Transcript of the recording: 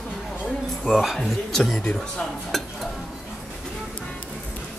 うわ、めっちゃ冷えてる。